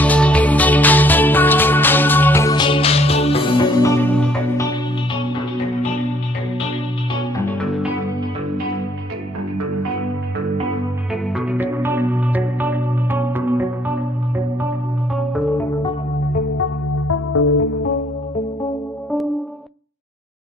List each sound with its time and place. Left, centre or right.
0.0 s music: centre
7.3 s music: centre
11.3 s music: centre
15.1 s music: centre
16.3 s music: left